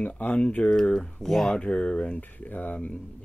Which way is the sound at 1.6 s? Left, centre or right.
Left.